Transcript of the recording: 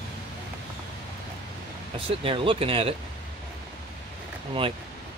I was sitting there looking at it. I'm like,